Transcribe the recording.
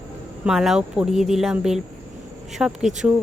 মালাও পরিয়ে দিলাম, বেল সব কিছু।